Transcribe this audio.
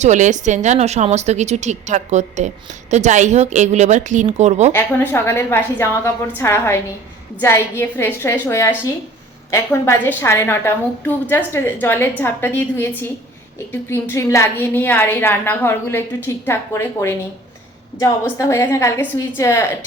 চলে এসছেন জানো সমস্ত কিছু ঠিকঠাক করতে। তো যাই হোক, এগুলো এবার ক্লিন করব। এখনও সকালের বাসি জামা কাপড় ছাড়া হয়নি, যাই গিয়ে ফ্রেশ ফ্রেশ হয়ে আসি। এখন বাজে 9:30। মুখ টুক জাস্ট জলের ঝাপটা দিয়ে ধুয়েছি, একটু ক্রিম ট্রিম লাগিয়ে নিয়ে আর এই রান্নাঘরগুলো একটু ঠিকঠাক করে করে নিই। যা অবস্থা হয়ে গেছে, কালকে সুইচ।